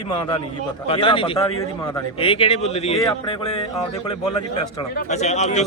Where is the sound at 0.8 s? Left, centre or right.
Centre.